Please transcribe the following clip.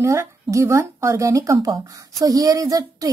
Your given organic compound. So here is a trick.